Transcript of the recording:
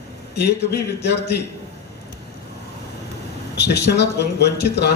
एक बी विद्यार्थी शिक्षणात वंचित राहणार.